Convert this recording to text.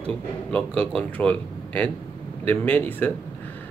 To local control, and the main is a